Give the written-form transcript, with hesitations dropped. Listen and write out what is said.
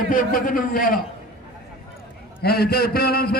చెప్పకపోతే నువ్వు ఇవ్వాలా? అయితే ఎప్పుడు అనౌన్స్మెంట్?